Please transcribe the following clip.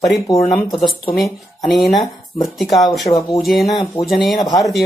ಪರಿಪೂರ್ಣಂ ತದಸ್ತು ಮೇ. ಅನೇನ ಮೃತ್ತಿಕಾ ವೃಷಭ ಪೂಜನೇನ ಭಾರತೀಯ.